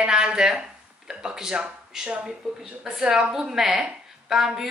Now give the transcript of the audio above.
Genelde bir de bakacağım. Üşenmeyip bakacağım. Mesela bu M. Ben büyük